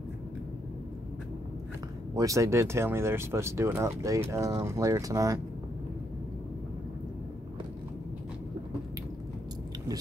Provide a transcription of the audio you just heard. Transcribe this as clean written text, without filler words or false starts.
Which they did tell me they're supposed to do an update later tonight. Just